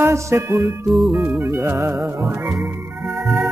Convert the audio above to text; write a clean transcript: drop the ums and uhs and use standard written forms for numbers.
Sepultura.